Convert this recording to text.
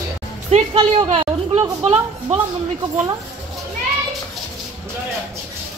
Seat खाली हो गया, उनको लोग बोला बोला, मम्मी को बोला।